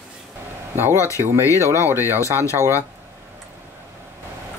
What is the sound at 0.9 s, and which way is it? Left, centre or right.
Speech, left.